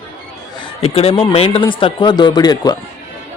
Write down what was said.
ఇక్కడేమో మెయింటెనెన్స్ తక్కువ, దోపిడీ ఎక్కువ.